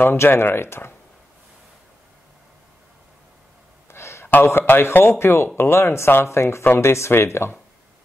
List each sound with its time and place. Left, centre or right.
0.0 s speech: left
3.9 s a sound: left
4.5 s speech: left